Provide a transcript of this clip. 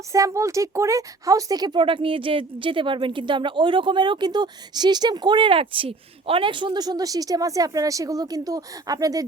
Sample ঠিক করে house থেকে প্রোডাক্ট নিয়ে যেতে পারবেন। কিন্তু আমরা ওই রকমেরও কিন্তু সিস্টেম করে রাখছি। অনেক সুন্দর সুন্দর সিস্টেম আছে, আপনারা সেগুলো কিন্তু আপনাদের।